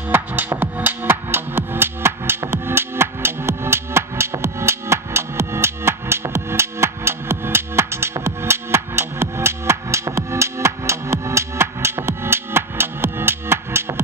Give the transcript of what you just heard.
(no speech)